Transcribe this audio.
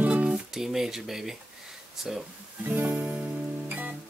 D major, baby. So.